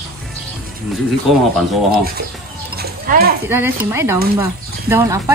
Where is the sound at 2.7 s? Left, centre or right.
Right.